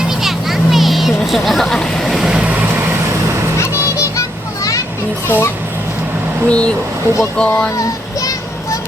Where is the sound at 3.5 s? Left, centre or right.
Left.